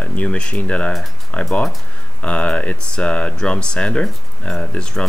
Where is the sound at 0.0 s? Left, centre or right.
Left.